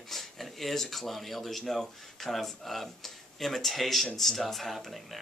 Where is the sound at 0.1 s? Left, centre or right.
Centre.